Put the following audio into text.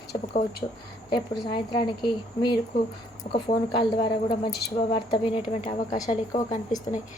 చెప్పుకోవచ్చు. రేపు సాయంత్రానికి మీకు ఒక ఫోన్ కాల్ ద్వారా కూడా మంచి శుభవార్త వినేటువంటి అవకాశాలు ఎక్కువ కనిపిస్తున్నాయి.